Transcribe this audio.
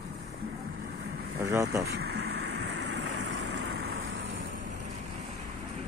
Ажиотаж.